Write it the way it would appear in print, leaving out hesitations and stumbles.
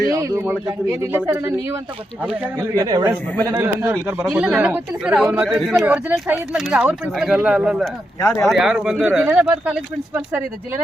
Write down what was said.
ಅದು ಮಾಡ್ಕತ್ತೀರಿ, ಇದು ಏನಿಲ್ಲ ಸರ್, ನಾನು ನೀವಂತ ಗೊತ್ತಿಲ್ಲ. ಇಲ್ಲ, ನನಗೆ ಗೊತ್ತಿಲ್ಲ ಸರ್. ಅವ್ರ ಪ್ರಿನ್ಸಿಪಲ್ ಒರಿಜಿನಲ್ ಸಹಿ ಇದ್ಮೇಲೆ ಈಗ ಅವ್ರ ಪ್ರಿನ್ಸಿಪಲ್. ಅಲ್ಲ ಅಲ್ಲ ಅಲ್ಲ, ಯಾರು ಬಂದಾರ? ಜಿಲಾನಾಬಾದ್ college principal sir ಇದು. ಜಿಲಾನಾಬಾದ್.